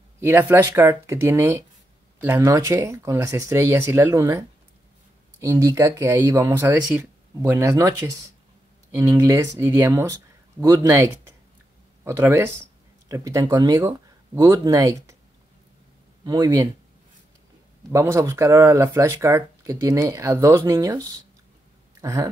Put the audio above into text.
Y la flashcard que tiene la noche con las estrellas y la luna indica que ahí vamos a decir buenas noches. En inglés diríamos good night. Otra vez, repitan conmigo, good night. Muy bien. Vamos a buscar ahora la flashcard que tiene a dos niños.